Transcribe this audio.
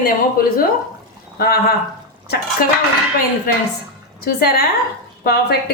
ఏమో పులుసు. ఆహా, చక్కగా ఉడికిపోయింది ఫ్రెండ్స్. చూసారా, పర్ఫెక్ట్.